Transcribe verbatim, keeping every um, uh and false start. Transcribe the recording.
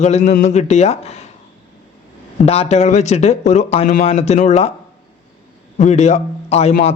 നിന്ന് കിട്ടിയ ഡാറ്റകൾ വെച്ചിട്ട് ഒരു അനുമാനത്തിനുള്ള വീഡിയോ ആയി മാത്രം.